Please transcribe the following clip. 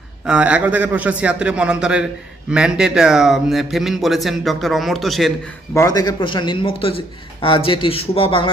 11 দাগের প্রশ্ন, 76 মন্বন্তরের mandate famine বলেছেন ডক্টর অমর্ত্য সেন। 12 দাগের প্রশ্ন, নিম্নোক্ত যেটি সুবা বাংলা।